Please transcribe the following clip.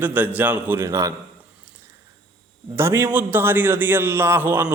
தஜ்ஜால் கூறினான். தமீமுத்தாரி ரலியல்லாஹு அன்ஹு.